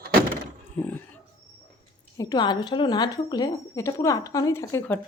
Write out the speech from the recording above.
একটু আলো টালো না ঢুকলে এটা পুরো আটকানোই থাকে ঘরটা।